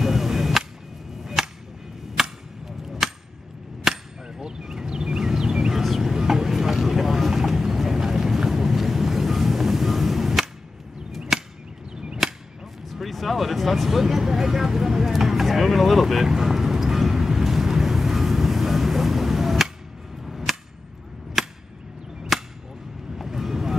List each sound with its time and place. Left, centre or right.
0.0 s music: centre
1.2 s whip: centre
2.2 s a sound: centre
5.8 s vehicle: centre
11.1 s chop: centre
11.9 s chop: right
12.9 s vehicle: centre
20.2 s a sound: centre
22.3 s whip: centre
23.1 s boat: centre